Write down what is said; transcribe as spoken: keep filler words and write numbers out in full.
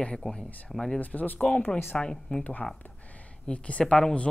A recorrência. A maioria das pessoas compram e saem muito rápido. E que separam os